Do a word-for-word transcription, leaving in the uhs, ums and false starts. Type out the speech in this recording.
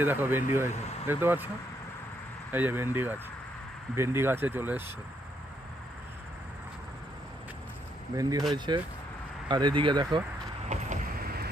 দেখো ভেন্ডি হয়েছে, দেখতে পাচ্ছ? এই যে ভেন্ডি গাছ, ভেন্ডি গাছে চলে এসছে, ভেন্ডি হয়েছে। আর এদিকে দেখো।